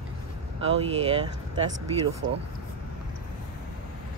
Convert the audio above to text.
Oh yeah, that's beautiful.